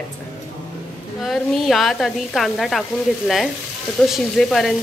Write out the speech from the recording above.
तर मी यात आधी कांदा टाकून घेतला आहे, तर तो शिजेपर्यंत.